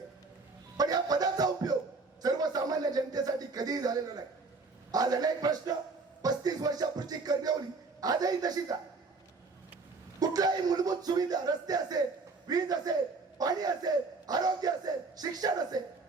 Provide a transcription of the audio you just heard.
पण या पदाचा उपयोग सर्वसामान्य जनतेसाठी कधीही झालेला नाही. आज अनेक प्रश्न, 35 वर्षापूर्वीची कर्णवली आजही तशीच आहे. कुठल्याही मूलभूत सुविधा, रस्ते असेल, वीज असेल, पाणी असेल, आरोग्य असेल, शिक्षण असेल.